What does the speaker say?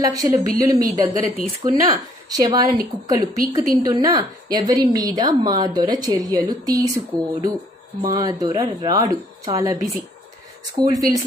లక్షల బిల్లులు మీ దగ్గర తీసుకున్నా, శవాలని కుక్కలు పీక్కు తింటున్నా ఎవరి మీద మా దొర చర్యలు తీసుకోడు. మా దొర రాడు, చాలా busy. School fees.